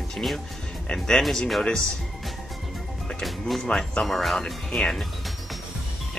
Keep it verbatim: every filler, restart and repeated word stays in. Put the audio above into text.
Continue, and then as you notice, I can move my thumb around and pan.